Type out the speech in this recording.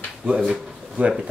Good appetite.